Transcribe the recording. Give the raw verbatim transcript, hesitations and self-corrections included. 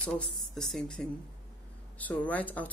It's all the same thing. So right out.